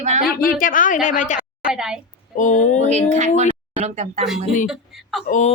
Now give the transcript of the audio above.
หยิบจับเอา อยากได้ใบจับ ไปใด โอ้ บ่เห็นคักบ่ ลงต่ำๆ นี่ โอ้